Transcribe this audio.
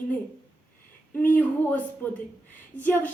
Мій Господи, я вже.